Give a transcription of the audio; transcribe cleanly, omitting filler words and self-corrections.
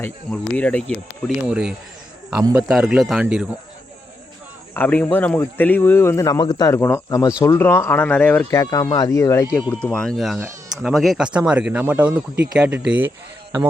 உங்களுக்கு உயிரடைக்கு எப்படியும் ஒரு 56 கிலோ தாண்டி இருக்கும். அப்படிங்கும்போது நமக்கு தெளிவு வந்து நமக்கு தான் இருக்கணும். நம்ம சொல்கிறோம், ஆனால் நிறைய பேர் கேட்காம அதிக விலைக்கே கொடுத்து வாங்குறாங்க. நமக்கே கஷ்டமாக இருக்குது. நம்மகிட்ட வந்து குட்டி கேட்டுட்டு நம்ம.